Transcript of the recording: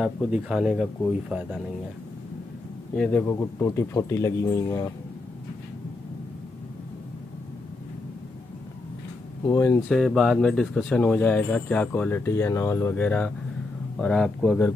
आपको दिखाने का कोई फ़ायदा नहीं है। ये देखो कुछ टूटी फूटी लगी हुई हैं, वो इनसे बाद में डिस्कशन हो जाएगा क्या क्वालिटी है नॉल वगैरह। और आपको अगर